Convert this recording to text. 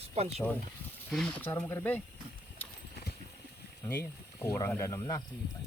Sponge mo. Kunin mo kutsara mo, Karbe. Hindi, kurang danom na.